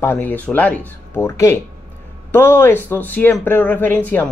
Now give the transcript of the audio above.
Paneles solares. ¿Por qué? Todo esto siempre lo referenciamos.